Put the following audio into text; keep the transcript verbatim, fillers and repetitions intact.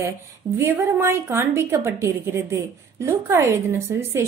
விவரமாய் காண்பிக்கப்பட்டிருக்கிறது. லூக்கா எழுதின சுவிசேஷம்.